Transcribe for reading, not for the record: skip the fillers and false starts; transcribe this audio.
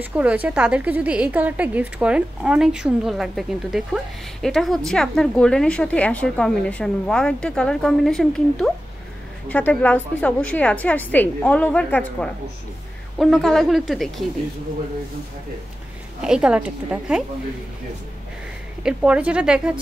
রয়েছে, তাদেরকে যদি এই কালারটা গিফট করেন অনেক সুন্দর লাগবে কিন্তু। দেখুন এটা হচ্ছে আপনার গোল্ডেনের সাথে অ্যাশের কম্বিনেশন, ওয়াও একটা কালার কম্বিনেশন কিন্তু, সাথে ব্লাউজ পিস অবশ্যই আছে, আর same all over কাজ করা। অন্য কালারগুলো একটু দেখিয়ে দিই, এই কালারটা একটু দেখাই। এরপরে যেটা দেখাচ্ছি।